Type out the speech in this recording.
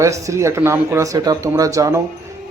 জয়শ্রী একটা নাম করা সেট তোমরা জানো।